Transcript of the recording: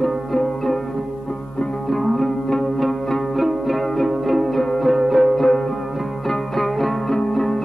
(no speech)